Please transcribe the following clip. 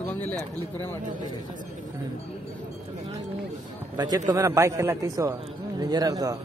ᱵᱟᱢ ᱧᱮᱞᱮᱜᱼᱟ, ᱠᱷᱟᱹᱞᱤ ᱯᱨᱮᱢ ᱟᱨ ᱴᱩᱯᱤ ᱜᱮ᱾ ᱵᱟᱪᱮᱫ ᱠᱚ ᱢᱮᱱᱟ ᱵᱟᱭ ᱠᱷᱮᱞᱟ ᱛᱤᱥ ᱦᱚᱸ ᱨᱮᱧᱡᱟᱨ ᱫᱚ᱾